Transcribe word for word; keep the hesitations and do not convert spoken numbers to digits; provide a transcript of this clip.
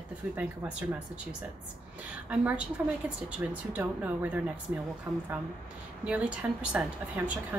At the Food Bank of Western Massachusetts. I'm marching for my constituents who don't know where their next meal will come from. Nearly ten percent of Hampshire County